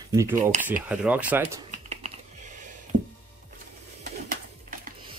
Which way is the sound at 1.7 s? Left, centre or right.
Centre.